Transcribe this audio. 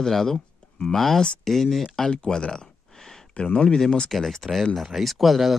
Cuadrado más n al cuadrado. Pero no olvidemos que al extraer la raíz cuadrada